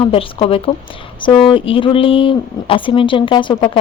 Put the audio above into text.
ಬೆರೆಸ್ಕೋಬೇಕು. So ಈರುಳ್ಳಿ, ಹಸಿಮೆಣ್ಸಿನ್ಕಾಯಿ ಸ್ವಲ್ಪ.